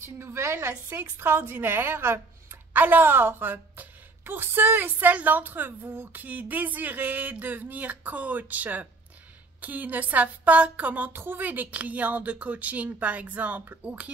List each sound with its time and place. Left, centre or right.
0.0 s a woman's voice: right; by 14.1 s centre